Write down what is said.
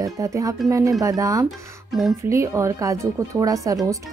जाता है। तो यहाँ पे मैंने बादाम, मूंगफली और काजू को थोड़ा सा रोस्ट।